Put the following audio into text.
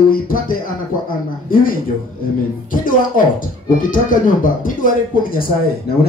Uipate ana kwa ana. Iwinjo? Amen. Kidwa ot, Ukitaka nyumba tidware kuom Nyasaye. Na una.